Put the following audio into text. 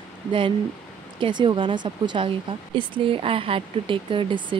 Then कैसे होगा ना सब कुछ आगे का। इसलिए I had to take a decision.